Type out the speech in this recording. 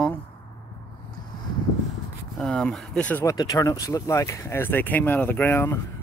This is what the turnips looked like as they came out of the ground.